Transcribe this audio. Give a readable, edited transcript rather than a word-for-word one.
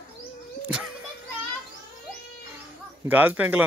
గాజు పెంకులు.